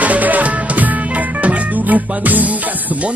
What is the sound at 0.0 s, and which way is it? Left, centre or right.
Music, right.